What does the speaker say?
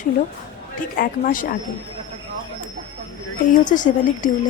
ছিল ঠিক এক মাস আগে। এই হচ্ছে শিবালিক।